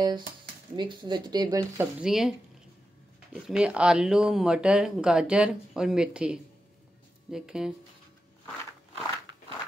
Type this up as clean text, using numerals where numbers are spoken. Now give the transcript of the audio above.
Mix vegetable सब्जियां, इसमें आलू, मटर, गाजर और मेथी। देखें।